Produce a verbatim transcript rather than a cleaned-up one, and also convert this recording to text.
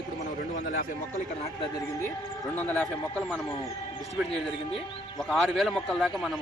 ఇప్పుడు మనం రెండు వందల యాభై మొక్కలు ఇక్కడ నాటడం జరిగింది. రెండు వందల యాభై మొక్కలు మనము డిస్ట్రిబ్యూట్ చేయడం జరిగింది. ఒక ఆరు వేల మొక్కల దాకా మనం.